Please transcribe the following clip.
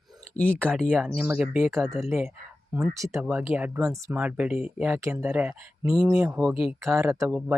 ಈ ಗಾಡಿಯ ನಿಮಗೆ ಬೇಕಾದಲ್ಲಿ ಮುಂಚಿತವಾಗಿ ಅಡ್ವಾನ್ಸ್ ಮಾಡಬೇಡಿ, ಯಾಕೆಂದರೆ ನೀವೇ ಹೋಗಿ ಕಾರ್ ಅಥವಾ.